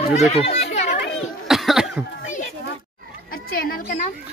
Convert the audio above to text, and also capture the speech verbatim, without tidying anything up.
ये देखो। और चैनल का नाम।